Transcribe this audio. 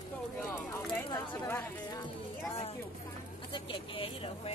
后边个啊，这加加彼个花。